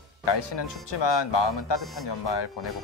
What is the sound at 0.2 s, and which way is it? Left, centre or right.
Speech, left.